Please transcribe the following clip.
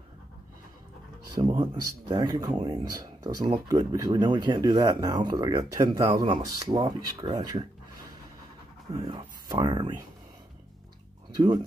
Symbol hunt a stack of coins. Doesn't look good because we know we can't do that now because I got 10,000. I'm a sloppy scratcher. Fire me. 2.